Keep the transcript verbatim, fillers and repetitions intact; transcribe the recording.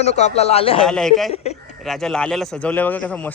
नको, आपला लाले. लाल आहे काय राजा? लाल्याला सजवलं बघा कसं मस्त.